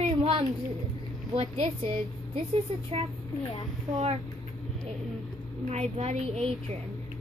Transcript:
What this is a trap for my buddy Adrian.